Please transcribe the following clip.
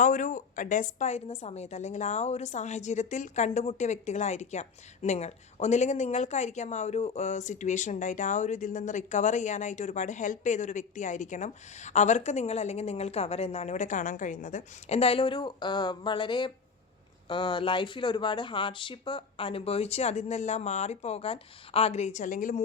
ഒരു ഡെസ്പായിരുന്ന സമയത്ത് അല്ലെങ്കിൽ ആ ഒരു സാഹചര്യത്തിൽ കണ്ടുമുട്ടിയ വ്യക്തികളായിരിക്കാം നിങ്ങൾ. ഒന്നില്ലെങ്കിൽ നിങ്ങൾക്കായിരിക്കാം ആ ഒരു സിറ്റുവേഷൻ ഉണ്ടായിട്ട് ആ ഒരു ഇതിൽ നിന്ന് റിക്കവർ ചെയ്യാനായിട്ട് ഒരുപാട് ഹെൽപ്പ് ചെയ്തൊരു വ്യക്തിയായിരിക്കണം അവർക്ക് നിങ്ങൾ, അല്ലെങ്കിൽ നിങ്ങൾക്ക് അവർ എന്നാണ് ഇവിടെ കാണാൻ കഴിയുന്നത്. എന്തായാലും ഒരു വളരെ ലൈഫിൽ ഒരുപാട് ഹാർഡ്ഷിപ്പ് അനുഭവിച്ച് അതിൽ നിന്നെല്ലാം മാറിപ്പോകാൻ ആഗ്രഹിച്ച് അല്ലെങ്കിൽ.